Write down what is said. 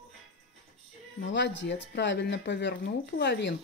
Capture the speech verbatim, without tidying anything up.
Молодец, правильно повернул половинку.